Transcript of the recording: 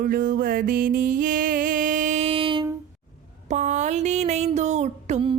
தொழுவதினியே. பால் நினைந்தோட்டும்.